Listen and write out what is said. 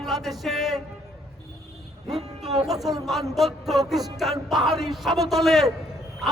বাংলাদেশে হিন্দু, মুসলমান, বৌদ্ধ, খ্রিস্টান, পাহাড়ি, সমতলে।